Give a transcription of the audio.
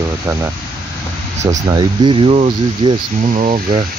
Вот она, сосна. И березы здесь много.